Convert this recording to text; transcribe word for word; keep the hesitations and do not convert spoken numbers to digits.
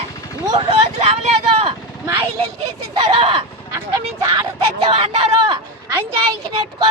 మూడు రోజులు అవ్వలేదు, మా ఇల్లు తీసేశారు. అక్కడి నుంచి ఆర్డర్ తెచ్చామన్నారు. అన్యాయంకి నెట్టుకో.